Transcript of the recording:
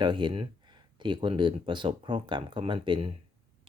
เราเห็น ที่คนอื่นประสบเคราะห์กรรมก็มันเป็น